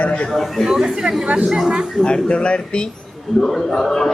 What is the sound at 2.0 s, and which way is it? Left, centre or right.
Speech, left.